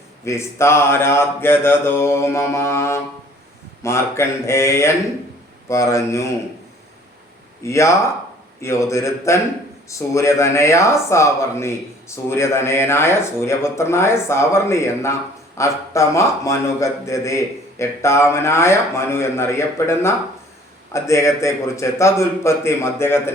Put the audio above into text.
വിസ്താരാദ്ഗതോ മമ. മാർക്കണ്ഡേയൻ പറഞ്ഞു, യാ യോതൊരുത്തൻ സൂര്യതനയാ സാവർണി, സൂര്യതനയനായ സൂര്യപുത്രനായ സാവർണി എന്ന അഷ്ടമ മനുഗദ്യതേ, എട്ടാമനായ മനു എന്നറിയപ്പെടുന്ന അദ്ദേഹത്തെക്കുറിച്ച്, തതുൽപത്തി അദ്ദേഹത്തിന്റെ.